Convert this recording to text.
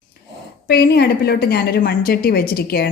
അപ്പോൾ ഇനി അടുപ്പിലോട്ട് ഞാനൊരു മൺചട്ടി വെച്ചിരിക്കുകയാണ്.